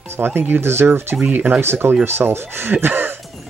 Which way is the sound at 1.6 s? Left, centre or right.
Right.